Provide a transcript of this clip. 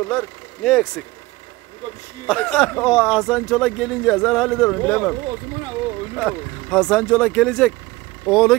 Ne eksik? Burada bir şey eksik. O Hasan Çolak gelince yazar halleder onu, bilemem. O zaman o ölür o. Hasan Çolak gelecek. Oğlu.